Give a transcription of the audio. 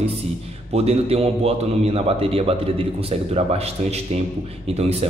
Em si, podendo ter uma boa autonomia na bateria, a bateria dele consegue durar bastante tempo, então isso é